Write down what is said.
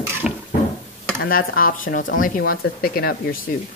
And that's optional. It's only if you want to thicken up your soup.